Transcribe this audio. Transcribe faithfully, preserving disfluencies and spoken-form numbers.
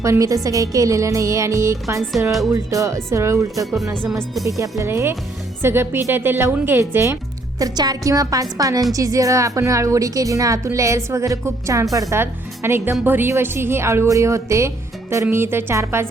पण मी तसं काही केलेलं नाही आहे. आणि एक पान सरळ उलटं सरळ उलटं करून असं मस्तपैकी आपल्याला हे सगळं पीठ आहे ते लावून घ्यायचं आहे. तर चार किंवा पाच पानांची जर आपण आळूवडी केली ना, आतून लेयर्स वगैरे खूप छान पडतात आणि एकदम भरीव अशी ही आळूवडी होते. तर मी इथं चार पाच.